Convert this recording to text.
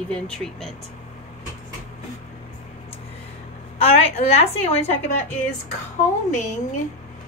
Leave-in treatment. All right, last thing I want to talk about is combing.